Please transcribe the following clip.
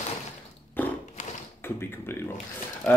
Could be completely wrong.